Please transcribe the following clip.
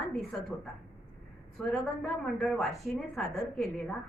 दिसत होता. स्वरगंधा मंडळ वाशीने सादर केलेला.